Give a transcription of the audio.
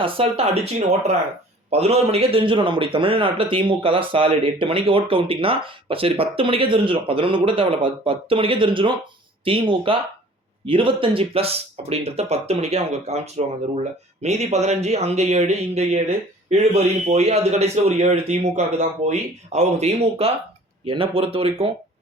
அசால்ட்டா அடிச்சுக்கின்னு ஓட்டுறாங்க. 11 மணிக்கே தெரிஞ்சிடும் நம்முடைய தமிழ்நாட்டில் திமுக தான் சாலிட். 8 மணிக்கு ஓட் கவுண்டிங்னா சரி 10 மணிக்கே தெரிஞ்சிடும், 11 கூட தேவையில்ல, 10 மணிக்கே தெரிஞ்சிடும் திமுக 25+ அப்படின்றத 10 மணிக்கே அவங்க காமிச்சிருவாங்க அந்த ரூல்ல. மீதி 15 அங்க 7 இங்க 7 இழுபறின்னு போய் அது கடைசியில் ஒரு 7 திமுகவுக்கு தான் போய் அவங்க திமுக என்னை பொறுத்த வரைக்கும்.